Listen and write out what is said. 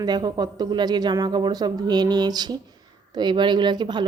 দেখো কতগুলো আজকে জামা কাপড় সব ধুয়ে নিয়েছি। তো এবার এগুলোকে ভালো।